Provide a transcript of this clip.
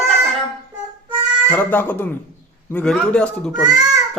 खराब. खराब दाखवतो मी. मी घरी थोडी असतो दुपारी.